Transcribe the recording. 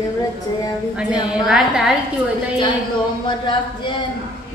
અને વાર્તા હાલતી હોય તો એ ચાંદલો અમર રાખજે.